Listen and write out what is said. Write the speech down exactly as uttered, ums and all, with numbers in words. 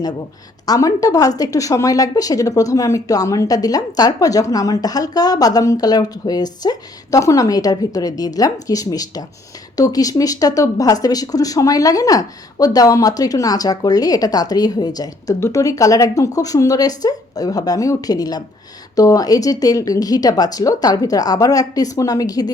নেব। আমন্ডটা ভাজতে একটু সময় লাগবে, সেজন্য প্রথমে আমি একটু আমন্ডটা দিলাম। তারপর যখন আমন্ডটা হালকা বাদাম কালার হয়ে এসছে, তখন আমি এটার ভিতরে দিয়ে দিলাম কিশমিশটা। তো কিশমিশটা তো ভাজতে বেশিক্ষণ সময় লাগে না, ও দেওয়া মাত্র একটু নাচা করলেই এটা তাড়াতাড়ি হয়ে যায়। তো দুটোরই কালার একদম খুব সুন্দর এসছে, ওইভাবে আমি উঠিয়ে নিলাম। তো এই যে তেল ঘিটা বাঁচলো, তার ভিতরে আবারও এক স্পুন আমি ঘি।